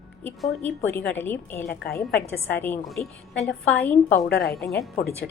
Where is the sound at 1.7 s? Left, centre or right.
Left.